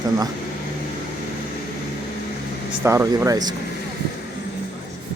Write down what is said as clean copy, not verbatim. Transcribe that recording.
На Староєврейську.